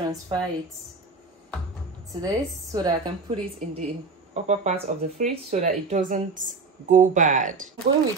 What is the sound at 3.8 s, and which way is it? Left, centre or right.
Speech, right.